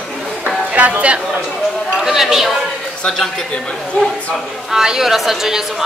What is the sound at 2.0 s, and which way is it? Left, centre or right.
Speech, centre.